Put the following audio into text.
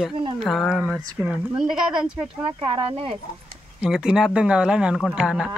మర్చిపోయినాను. ముందుగా దంచి పెట్టుకున్న కారాన్ని వేసేస్తాం. ఇంకా తినేద్దాం కావాలని అనుకుంటాను.